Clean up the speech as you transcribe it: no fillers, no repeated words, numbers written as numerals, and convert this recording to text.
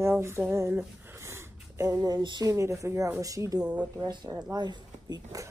Nails done, and then she need to figure out what she doing with the rest of her life, because.